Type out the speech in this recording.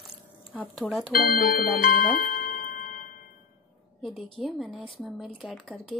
आप थोड़ा थोड़ा मिल्क डालिएगा। ये देखिए, मैंने इसमें मिल्क ऐड करके।